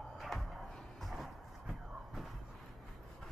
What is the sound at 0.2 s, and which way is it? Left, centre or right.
Music, centre.